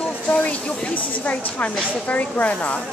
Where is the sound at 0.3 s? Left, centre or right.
Left.